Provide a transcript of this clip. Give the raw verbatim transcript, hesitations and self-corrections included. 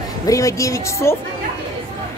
Время девять часов.